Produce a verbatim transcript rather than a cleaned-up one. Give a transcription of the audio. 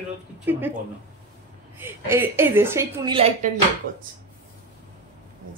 রোজ কিচ্ছু আমার প্রবলেম। এই এই যে সেই টুনি লাইটটা নিয়ে করছে।